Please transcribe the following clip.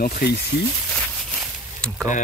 Entrée ici.